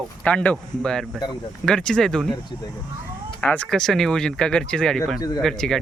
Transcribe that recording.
तांडव. बर बर. घरचीच आहे दोन्ही? आज कसं नियोजन का घरचीच गाडी पण? घरचीच गाडी. घरची गाडी.